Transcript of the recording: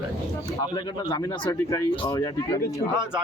आपल्याकडनं जामिनासाठी काही या ठिकाणी? हा.